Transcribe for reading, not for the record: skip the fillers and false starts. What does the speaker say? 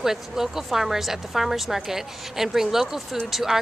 With local farmers at the farmers market and bring local food to our